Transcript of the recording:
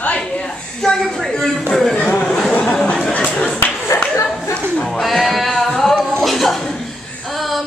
Oh, yeah. Girl, you're pretty. Wow.